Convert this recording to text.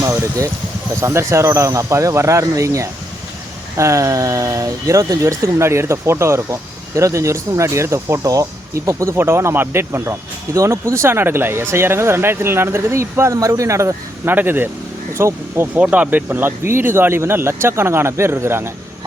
அவருக்கு. இப்போ சந்தர் சாரோட அவங்க அப்பாவே வர்றாருன்னு வைங்க, 25 வருஷத்துக்கு முன்னாடி எடுத்த ஃபோட்டோ இருக்கும். 25 வருஷத்துக்கு முன்னாடி எடுத்த ஃபோட்டோ இப்போ புது ஃபோட்டோவை நம்ம அப்டேட் பண்ணுறோம். இது ஒன்றும் புதுசாக நடக்கலை. எஸ்ஐஆருங்கிறது 2000 நடந்திருக்குது, இப்போ அது மறுபடியும் நடக்குது. So photo update பண்ணலாம். வீடு காலி பண்ணால் லட்சக்கணக்கான பேர் இருக்கிறாங்க.